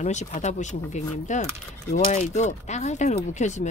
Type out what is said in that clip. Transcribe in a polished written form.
원씩 받아보신 고객님들 요 아이도 따글따글 묵혀지면.